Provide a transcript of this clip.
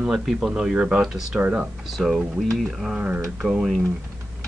Let people know you're about to start up. So we are going.